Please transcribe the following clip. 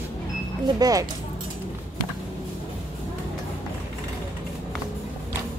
In the bag.